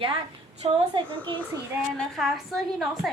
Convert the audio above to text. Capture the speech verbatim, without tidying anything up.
ญาตโชว์ใส่กางเกงสีแดงนะคะ เสื้อที่น้องใส่